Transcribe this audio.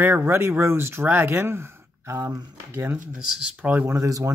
Rare Ruddy Rose Dragon. Again, this is probably one of those ones.